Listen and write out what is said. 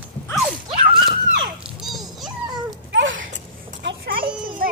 Hey, get over here! I tried to.